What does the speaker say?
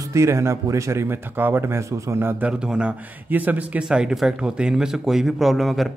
सुस्ती रहना, पूरे शरीर में थकावट महसूस होना, दर्द होना, ये सब इसके साइड इफ़ेक्ट होते हैं। इनमें से कोई भी प्रॉब्लम अगर